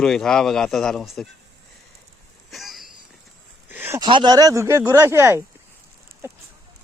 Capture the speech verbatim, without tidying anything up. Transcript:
होईल. हा बघा, आता झालं मस्त. हा दर्या धुके गुराशी आहे.